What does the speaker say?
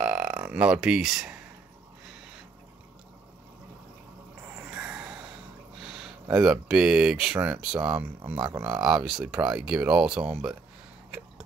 Another piece. That's a big shrimp, so I'm not gonna obviously probably give it all to him, but.